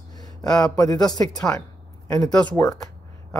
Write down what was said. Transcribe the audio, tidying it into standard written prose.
But it does take time, and it does work.